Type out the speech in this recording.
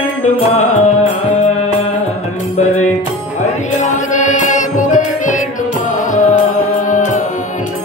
வேண்டுமா அன்பரே, அழியாத புகழ் வேண்டுமா?